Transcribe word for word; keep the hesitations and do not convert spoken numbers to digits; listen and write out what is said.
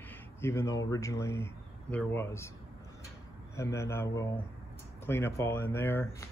even though originally there was. And then I will clean up all in there.